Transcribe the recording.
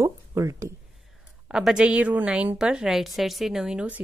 उल्टी। अब आ जाइए रो 9 पर, राइट साइड से नौवीं रो।